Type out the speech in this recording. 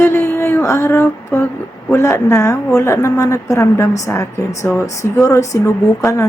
Actually, ngayong araw, pag wala na, wala naman nagparamdam sa akin. So, siguro sinubukan lang.